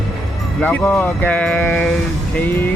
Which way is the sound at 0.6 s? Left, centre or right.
Left.